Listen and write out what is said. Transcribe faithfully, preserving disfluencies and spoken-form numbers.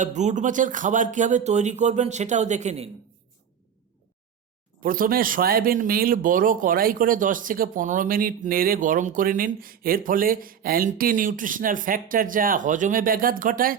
Brood মাছের খাবার কীভাবে তৈরি করবেন সেটাও দেখে নিন। প্রথমে সয়াবিন মিল বড় কড়াই করে দশ থেকে পনেরো মিনিট নেড়ে গরম করে নিন। এর ফলে anti nutritional factor যা হজমে ব্যাঘাত ঘটায়।